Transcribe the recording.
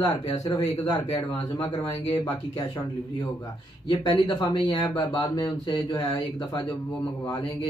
रुपया, सिर्फ 1000 रुपया एडवांस जमा करवाएंगे, बाकी cash on delivery होगा। ये पहली दफ़ा में ही है, बाद में उनसे जो है एक दफ़ा जब वो मंगवा लेंगे।